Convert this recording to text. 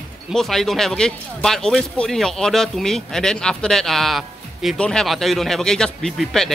Most likely don't have, okay? But always put in your order to me, and then after that, if don't have, I'll tell you don't have, okay? Just be prepared.